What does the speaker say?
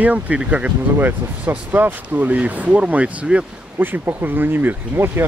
Или как это называется, состав, что ли, и форма, и цвет очень похожи на немецкий. Может, я